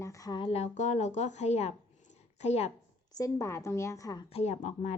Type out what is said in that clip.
นะคะ แล้วก็เราก็ขยับเส้นบ่าตรงนี้ค่ะ ขยับออกมา